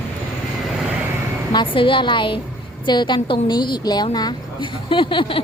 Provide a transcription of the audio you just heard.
มาซื้ออะไรเจอกันตรงนี้อีกแล้วนะ